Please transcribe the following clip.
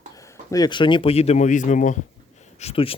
Ну, якщо ні, поїдемо, візьмемо штучний.